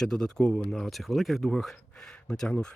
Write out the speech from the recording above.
Ще додатково на цих великих дугах натягнув.